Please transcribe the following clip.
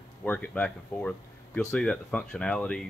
Work it back and forth. You'll see that the functionality